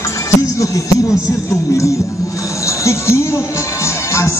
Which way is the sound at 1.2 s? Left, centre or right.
Left.